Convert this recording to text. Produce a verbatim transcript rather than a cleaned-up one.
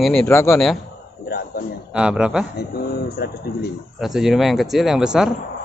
Ini dragon ya? Dragon ya. Ah, berapa? Itu seratus tujuh puluh lima. seratus tujuh puluh lima yang kecil, yang besar?